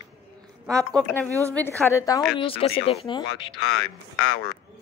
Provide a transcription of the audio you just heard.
मैं आपको अपने व्यूज़ भी दिखा देता हूँ, व्यूज़ कैसे देखने हैं।